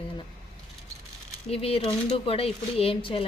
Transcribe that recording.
ఇవి రెండు కూడా ఇప్పుడు ఏం చేయాలి?